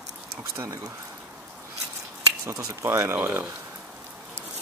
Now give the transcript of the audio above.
Onks tää niinku? Se on tosi painava ja.